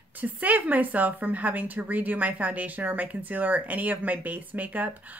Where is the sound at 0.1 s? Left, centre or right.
Right.